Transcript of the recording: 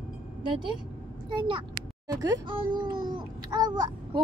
ದಾದೆ?